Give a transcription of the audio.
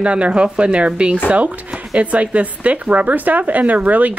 On their hoof when they're being soaked. It's like this thick rubber stuff, and they're really